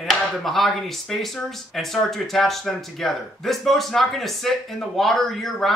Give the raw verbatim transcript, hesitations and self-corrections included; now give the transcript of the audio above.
And add the mahogany spacers and start to attach them together. This boat's not gonna sit in the water year round.